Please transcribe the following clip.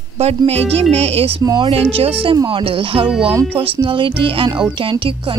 But Maggie May is more than just a model. Her warm personality and authentic